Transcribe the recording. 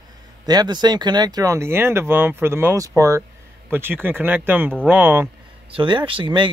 They have the same connector on the end of them for the most part, but you can connect them wrong. So they actually make